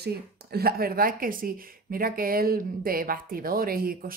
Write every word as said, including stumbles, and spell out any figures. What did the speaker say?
Sí, la verdad es que sí. Mira que él de bastidores y cosas.